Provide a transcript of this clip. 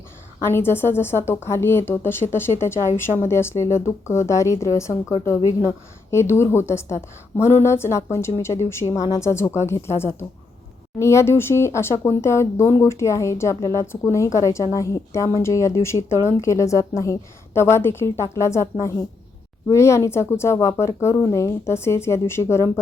आणि जसा जसा तो खाली येतो तसे तसे त्याच्या आयुष्यामध्ये असलेलं दुःख, दारिद्र्य, संकट, विघ्न हे दूर होत असतात. म्हणूनच नागपंचमीच्या दिवशी मानाचा झोका घेतला जातो. आणि या दिवशी अशा कोणत्या दोन गोष्टी आहेत ज्या आपल्याला चुकूनही करायच्या नाही, त्या म्हणजे या दिवशी तळण केलं जात नाही, तवा देखील टाकला जात नाही, विळी आणि चाकूचा वापर करू नये, तसेच या दिवशी गरम.